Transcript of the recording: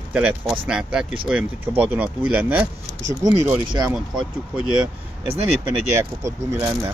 Telet használták, és olyan, mintha vadonatúj lenne. És a gumiról is elmondhatjuk, hogy ez nem éppen egy elkopott gumi lenne.